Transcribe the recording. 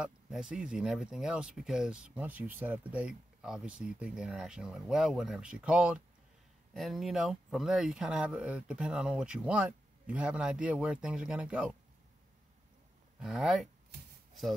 That's easy and everything else, because once you've set up the date, obviously you think the interaction went well whenever she called. And, you know, from there, you kind of have, depending on what you want, you have an idea where things are going to go. All right. So